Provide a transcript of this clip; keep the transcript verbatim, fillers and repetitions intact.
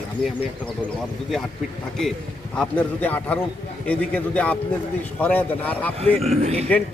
আমি আমি একটা কথা বলবো, আর যদি আট ফিট থাকে, আপনার যদি আঠারো এদিকে যদি আপনি যদি সরাই দেন, আর আপনি এই ড্রেন।